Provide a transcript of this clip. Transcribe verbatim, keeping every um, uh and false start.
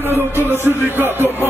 Τον κώλο σου λίγα ακόμα.